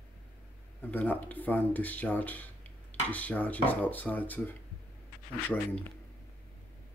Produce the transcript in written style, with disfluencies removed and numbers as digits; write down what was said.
And then that fan discharges outside to a drain.